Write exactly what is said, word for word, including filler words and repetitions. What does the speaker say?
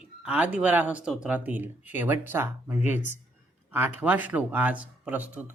आदिवराह स्तोत्रातील शेवटचा म्हणजेच आठवा श्लोक आज प्रस्तुत.